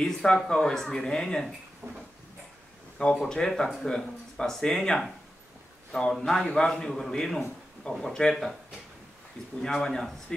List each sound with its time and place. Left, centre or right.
0.0 s speech: centre
1.8 s a sound: right
3.2 s speech: centre
9.6 s speech: centre